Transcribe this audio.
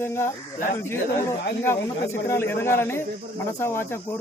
విధంగా అతని జీవితంలో ఇంకా ఉన్నత శిఖరాలు ఎదగాలని మనసా వాచ కోరు.